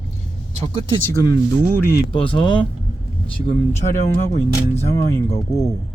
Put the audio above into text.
저 끝에 지금 노을이 이뻐서 지금 촬영하고 있는 상황인 거고.